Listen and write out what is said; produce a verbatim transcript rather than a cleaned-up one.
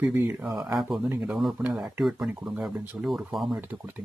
ஆப்பை வந்து நீங்கள் டவுன்லோட் பண்ணி அதை ஆக்டிவேட் பண்ணி கொடுங்க அப்படின்னு சொல்லி ஒரு ஃபார்ம் எடுத்து கொடுத்தீங்க.